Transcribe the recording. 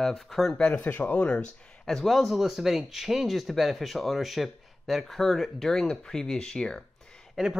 of current beneficial owners, as well as a list of any changes to beneficial ownership that occurred during the previous year. And it